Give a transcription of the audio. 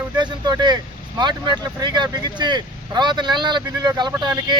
ఉద్దేశంతో స్మార్ట్ మీటర్లు ఫ్రీగా బిగించి తర్వాత నెల నెల బిల్లులో కలపడానికి.